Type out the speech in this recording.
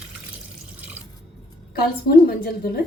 1/4 spoon மஞ்சள் தூள்.